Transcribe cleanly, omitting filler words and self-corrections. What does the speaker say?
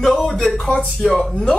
No, they cut your no.